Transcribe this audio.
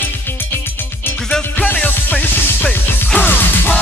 'Cause there's plenty of space in space.